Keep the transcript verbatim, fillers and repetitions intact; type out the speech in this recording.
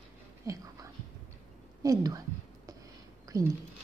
Ecco qua, e due. Quindi.